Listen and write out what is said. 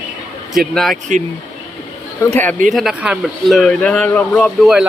เกียรตินาคิน ทั้งแถบนี้ธนาคารหมดเลยนะฮะล้อมรอบด้วย